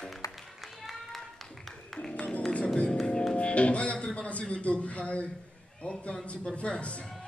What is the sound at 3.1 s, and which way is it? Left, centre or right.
Music, centre.